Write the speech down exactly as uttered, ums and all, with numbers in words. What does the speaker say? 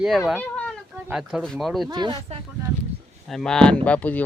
એવા આજ થોડુંક મોડું થયું. માં ને બાપુજી.